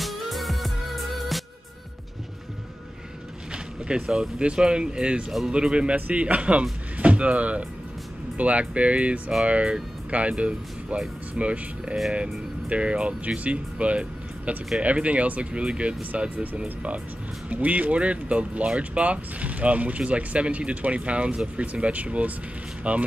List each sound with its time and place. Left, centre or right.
0.0 s music: centre
3.5 s speech: centre
17.5 s speech: right